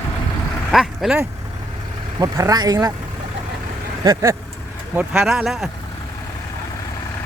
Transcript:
ไปเลย หมดภาระเองละ หมดภาระแล้ว